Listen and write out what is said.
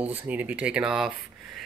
Need to be taken off.